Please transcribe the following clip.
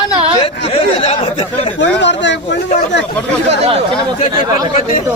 పళ్ళు పడతాయి, పళ్ళు పడతాయి. పట్టి.